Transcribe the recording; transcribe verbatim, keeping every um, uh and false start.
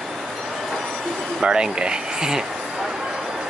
Merengue.